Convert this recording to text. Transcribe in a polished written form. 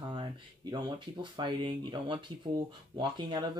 Time. You don't want people fighting. You don't want people walking out of the